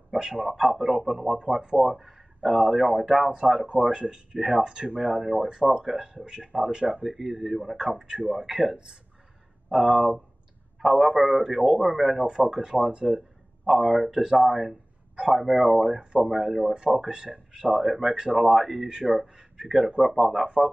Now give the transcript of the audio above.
Especially when I pop it open to 1.4. The only downside, of course, is you have to manually focus, which is not exactly easy when it comes to kids. However, the older manual focus lenses are designed primarily for manually focusing, so it makes it a lot easier to get a grip on that focus.